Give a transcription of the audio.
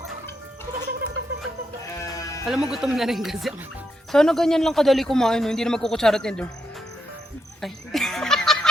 Alam mo, gutom na rin kasi ako. Sana ganyan lang kadali kumain, no? Hindi na magkukutsara tender. Ay.